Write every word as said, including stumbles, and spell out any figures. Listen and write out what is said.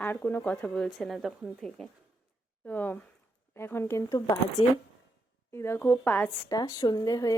আর কোনো কথা বলছে না তখন থেকে। তো এখন কিন্তু বাজে এই দেখো পাঁচটা, সন্ধে হয়ে।